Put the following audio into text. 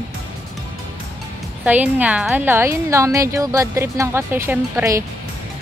So, ayun nga. Ala, yun lang. Medyo bad trip lang kasi syempre.